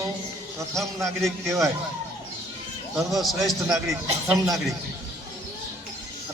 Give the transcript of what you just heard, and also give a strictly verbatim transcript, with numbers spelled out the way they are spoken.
પ્રથમ નાગરિક કહેવાય, સર્વશ્રેષ્ઠ નાગરિક, પ્રથમ નાગરિક.